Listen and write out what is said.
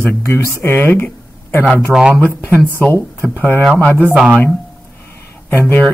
A goose egg, and I've drawn with pencil to put out my design. And there